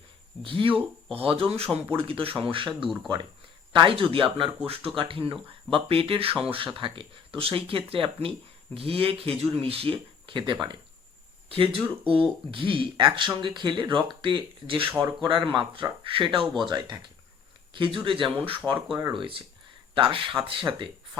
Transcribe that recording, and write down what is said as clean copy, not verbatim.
ঘিও হজম সম্পর্কিত সমস্যা দূর করে। তাই যদি আপনার কোষ্ঠকাঠিন্য বা পেটের সমস্যা থাকে, তো সেই ক্ষেত্রে আপনি ঘিয়ে খেজুর মিশিয়ে খেতে পারেন। খেজুর ও ঘি একসঙ্গে খেলে রক্তে যে শর্করার মাত্রা সেটাও বজায় থাকে। খেজুরে যেমন শর্করা রয়েছে, তার সাথে সাথে।